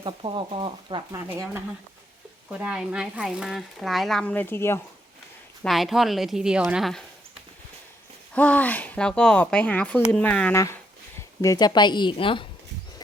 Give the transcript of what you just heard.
กับพ่อก็กลับมาแล้วนะคะ ก็ได้ไม้ไผ่มาหลายลำเลยทีเดียว หลายท่อนเลยทีเดียวนะคะ เฮ้ยเราก็ไปหาฟืนมานะ เดี๋ยวจะไปอีกเนาะ